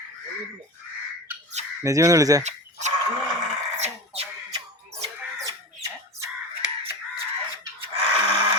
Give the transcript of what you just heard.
നജീബ് ഒന്ന് വിളിച്ചേ.